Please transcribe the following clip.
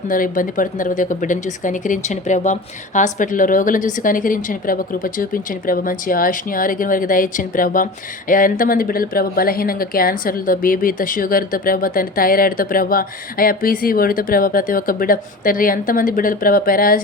ఇబ్బంది పడుతున్నారు, ప్రతి ఒక్క బిడ్డను చూసి కనికరించండి ప్రభా. హాస్పిటల్లో రోగులను చూసి కనికరించండి ప్రభా. కృప చూపించండి ప్రభా. మంచి ఆయుష్ని ఆరోగ్యం వారికి దయచండి ప్రభా. అయ్యా ఎంతమంది బిడ్డలు ప్రభా బలహీనంగా క్యాన్సర్లతో, బీబీతో, షుగర్తో ప్రభా, తండ్రి థైరాయిడ్తో ప్రభా, అయ్యా పీసీఓడితో ప్రభా, ప్రతి ఒక్క బిడ్డ తండ్రి ఎంతమంది బిడ్డలు ప్రభా.